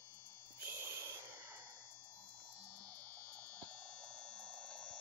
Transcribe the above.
(no speech)